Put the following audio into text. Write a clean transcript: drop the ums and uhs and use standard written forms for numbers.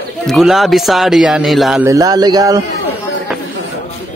गुलाबी साडी आणि लाल लाल गाल.